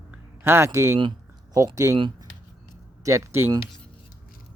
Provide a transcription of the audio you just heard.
5 กิ่ง 6 กิ่ง 7 กิ่ง